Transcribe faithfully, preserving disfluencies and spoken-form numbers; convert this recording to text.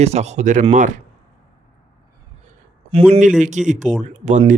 സഹോദരന്മാർ മുന്നിലേക്ക് ഇപ്പോൾ വന്നി.